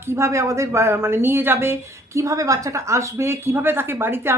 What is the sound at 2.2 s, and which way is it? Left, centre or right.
A woman's voice, right.